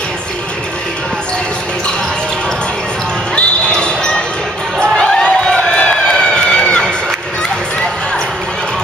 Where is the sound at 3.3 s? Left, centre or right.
Centre.